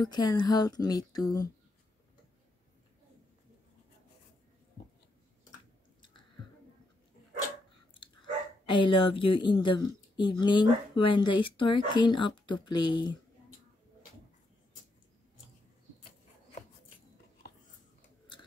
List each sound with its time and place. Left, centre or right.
0.0 s speech: centre
7.9 s speech: centre